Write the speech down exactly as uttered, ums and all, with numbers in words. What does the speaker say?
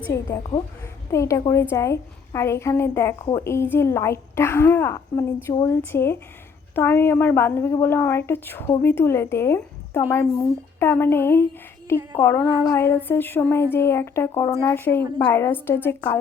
এই দেখো, তো এইটা করে যায়। আর এখানে দেখো এই যে লাইটটা মানে জ্বলছে, তো আমি আমার বান্ধবীকে বললাম আমার একটা ছবি তুলে দে। তো আমার মুখটা মানে ঠিক করোনা ভাইরাসের সময় যে একটা করোনার সেই ভাইরাসটা যে কালো।